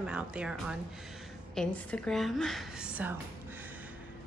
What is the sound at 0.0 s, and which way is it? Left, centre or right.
A woman's voice, centre.